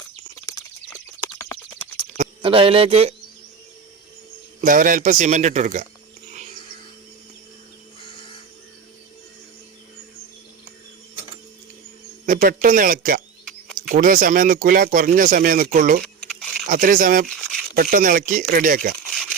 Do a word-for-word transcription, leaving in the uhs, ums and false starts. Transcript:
എന്നിട്ട് അതിലേക്ക് ഒരല്പം സിമന്റ് ഇട്ട് കൊടുക്കുക. ഇത് പെട്ടെന്ന് ഇളക്കുക. കൂടുതൽ സമയം നിൽക്കില്ല, കുറഞ്ഞ സമയം നിൽക്കുള്ളൂ. അത്രയും സമയം പെട്ടെന്ന് ഇളക്കി റെഡിയാക്കുക.